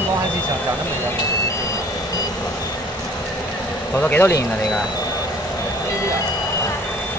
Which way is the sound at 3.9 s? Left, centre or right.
Left.